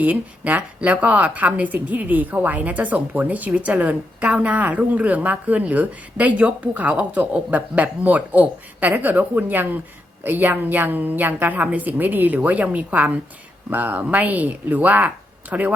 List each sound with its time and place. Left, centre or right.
0.0 s a woman's voice: right